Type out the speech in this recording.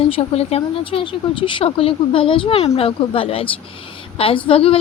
সকলে কেমন আছো? আশা করছি সকলে খুব ভালো আছো আর আমরাও খুব ভালো আছি। আজ।